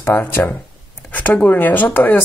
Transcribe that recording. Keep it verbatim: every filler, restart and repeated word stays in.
Wsparciem. Szczególnie, że to jest